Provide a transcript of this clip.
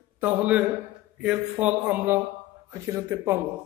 তাহলে এর ফল আমরা আখিরাতে পাব।